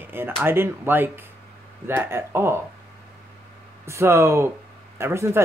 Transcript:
And I didn't like that at all. So, ever since I